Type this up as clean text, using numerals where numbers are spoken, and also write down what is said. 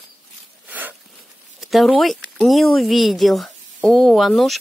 Второй не увидел. О, а нож.